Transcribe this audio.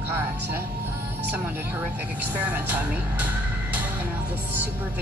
Car accident. Someone did horrific experiments on me. And now this super.